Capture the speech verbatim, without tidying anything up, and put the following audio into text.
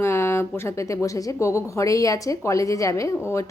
প্রসাদ পেতে বসেছে। গোগো ঘরেই আছে, কলেজে যাবে, ও।